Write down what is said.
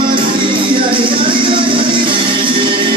María, y arriba y arriba.